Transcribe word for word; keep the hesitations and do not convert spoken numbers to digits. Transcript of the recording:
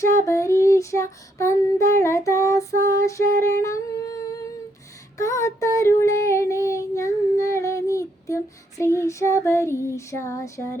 ശബരീശ പന്തളദാസ ശരണം. കാത്തരുളേണേ ഞങ്ങളെ നിത്യം ശ്രീ ശബരീശ ശരണം.